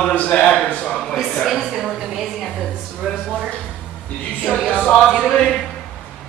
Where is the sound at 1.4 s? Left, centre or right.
Centre.